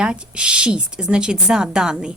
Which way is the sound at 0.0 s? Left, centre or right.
Centre.